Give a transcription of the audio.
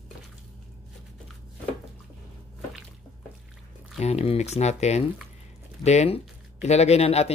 Yan, i-mix natin. Then, ilalagay na natin.